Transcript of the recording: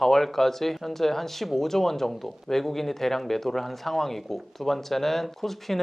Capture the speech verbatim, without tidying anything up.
사월까지 현재 한 십오조 원 정도 외국인이 대량 매도를 한 상황이고, 두 번째는 코스피는